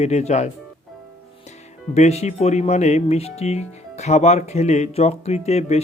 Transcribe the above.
বেড়ে যায়। বেশি পরিমাণে মিষ্টি খাবার খেলে যকৃতে বেশি।